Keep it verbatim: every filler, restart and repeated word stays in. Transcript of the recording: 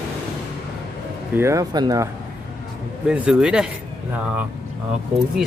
Phía phần uh, bên dưới đây là uh, cối vi.